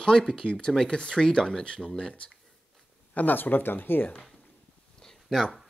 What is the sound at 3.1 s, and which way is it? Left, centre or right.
Speech, left.